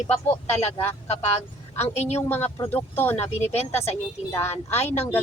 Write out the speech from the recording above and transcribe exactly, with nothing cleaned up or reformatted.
Iba po talaga kapag ang inyong mga produkto na binibenta sa inyong tindahan ay nanggagaling.